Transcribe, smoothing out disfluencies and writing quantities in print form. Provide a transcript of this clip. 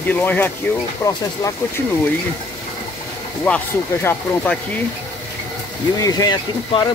De longe aqui o processo lá continua. E o açúcar já pronto aqui. E o engenho aqui não para.